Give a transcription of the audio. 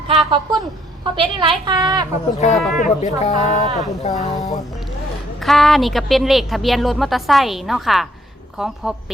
ค่ะ ขอบคุณพ่อเป็ดหลายๆค่ะ ขอบคุณครับ ขอบคุณพ่อเป็ดครับ ขอบคุณครับ ค่ะ นี่ก็เป็นเลขทะเบียนรถมอเตอร์ไซค์เนาะค่ะ ของพ่อเป